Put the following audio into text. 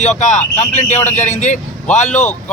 యొక్క కంప్లైంట్ ఇవ్వడం జరిగింది. వాళ్ళు.